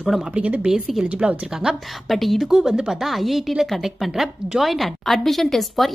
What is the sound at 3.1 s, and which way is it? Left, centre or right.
A woman's voice, centre.